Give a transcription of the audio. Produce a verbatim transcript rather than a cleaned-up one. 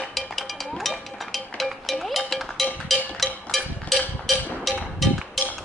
Twee.